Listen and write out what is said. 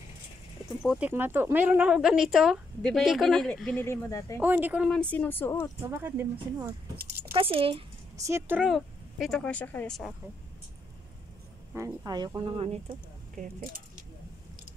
Itong putik na to. Mayroon ako ganito. Hindi Di ba yung ko binili mo dati? Oh, hindi ko naman sinusuot. O bakit di mo sinuot? Kasi, see-through. Ito kasya kaya sa akin. Ay, ayaw ko na nga nito. Kepe.